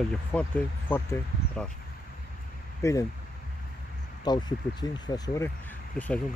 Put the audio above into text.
Foarte, foarte rar. Bine, stau și puțin, 6 ore, trebuie să ajung.